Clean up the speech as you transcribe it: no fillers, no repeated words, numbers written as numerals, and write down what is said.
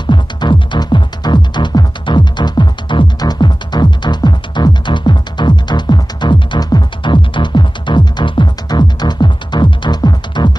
(no speech)